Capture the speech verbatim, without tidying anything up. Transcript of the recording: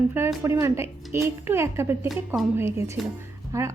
কর্নফ্লাওয়ারের পরিমাণটা একটু এক কাপের থেকে কম হয়ে গেছিলো। আর।